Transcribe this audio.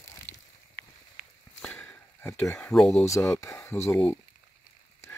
I have to roll those up, those little